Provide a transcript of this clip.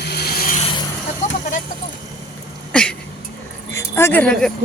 ಹಗರ್ ಹಗರ್.